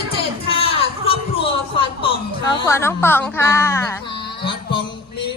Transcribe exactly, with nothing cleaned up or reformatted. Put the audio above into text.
เจ็ดค่ะ ครอบครัวควานป่องค่ะ ครอบครัวน้องป่องค่ะ วัดปองมี